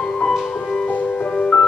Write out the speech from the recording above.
(no speech)